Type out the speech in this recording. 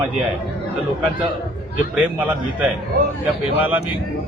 माझी आहे, तर लोकांचं जे प्रेम मला मिळत आहे त्या प्रेमाला मी.